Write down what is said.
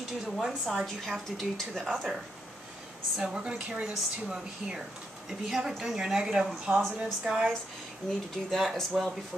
You do to one side, you have to do to the other. So we're going to carry those two over here. If you haven't done your negative and positives, guys, you need to do that as well before.